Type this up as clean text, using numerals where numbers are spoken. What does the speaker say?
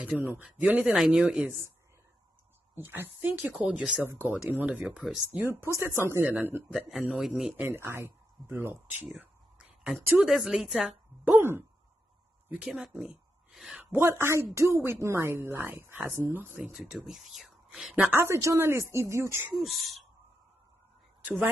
I don't know. The only thing I knew is I think you called yourself God in one of your posts. You posted something that annoyed me and I blocked you. And 2 days later, boom, you came at me. What I do with my life has nothing to do with you. Now, as a journalist, if you choose to write